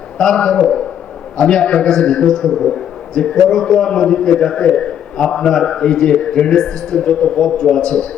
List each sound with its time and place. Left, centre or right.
0.2 s a man's voice: centre
7.4 s a man's voice: centre